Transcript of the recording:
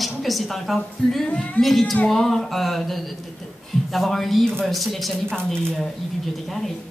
Je trouve que c'est encore plus méritoire d'avoir un livre sélectionné par les bibliothécaires. Et